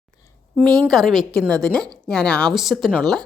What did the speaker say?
മീൻ കറി വെക്കുന്നതിന് ഞാൻ ആവശ്യത്തിനുള്ള